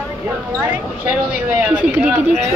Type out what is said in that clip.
Dice Cristo.